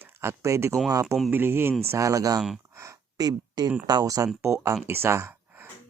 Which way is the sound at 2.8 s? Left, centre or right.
Right.